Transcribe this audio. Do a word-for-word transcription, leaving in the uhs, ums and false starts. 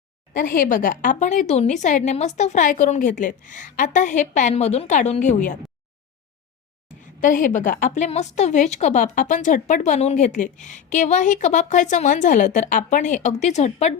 तर हे बघा, आपण हे दोन्ही साईडने मस्त फ्राय करून घेतलेत. आता हे पॅनमधून काढून घेऊयात. तर हे बघा, आपले मस्त व्हेज कबाब आपण झटपट बनवून घेतलेत. केव्हाही कबाब खायचं मन झालं तर आपण हे अगदी झटपट.